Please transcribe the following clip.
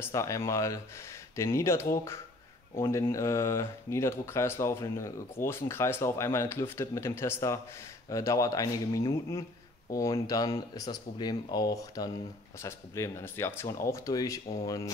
Einmal den Niederdruck und den Niederdruckkreislauf, den großen Kreislauf einmal entlüftet mit dem Tester, dauert einige Minuten und dann ist das Problem auch dann, was heißt Problem, dann ist die Aktion auch durch und